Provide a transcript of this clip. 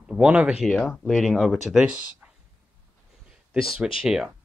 One over here leading over to this switch here.